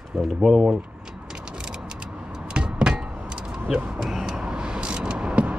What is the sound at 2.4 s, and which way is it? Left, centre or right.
Vehicle, right.